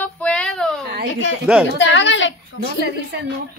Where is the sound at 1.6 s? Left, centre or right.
Left.